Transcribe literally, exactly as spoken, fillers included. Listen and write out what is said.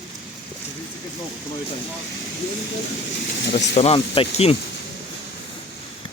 Ресторан Пекін.